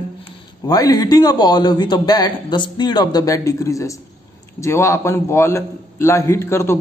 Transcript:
While hitting a ball with a bat, the speed of the bat decreases. जेव्हा आपण बॉलला hit करतो.